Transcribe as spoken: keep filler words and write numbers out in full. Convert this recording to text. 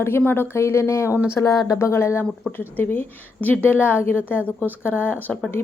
ಅಡುಗೆ ಮಾಡೋ ಕೈಲೇ ಒಂದೊಂದು ಸಲ ಡಬ್ಬಗಳೆಲ್ಲ ಮುಟ್ಬಿಟ್ಟಿರ್ತೀವಿ, ಜಿಡ್ಡೆಲ್ಲ ಆಗಿರುತ್ತೆ. ಅದಕ್ಕೋಸ್ಕರ ಸ್ವಲ್ಪ ಡೀಪ್.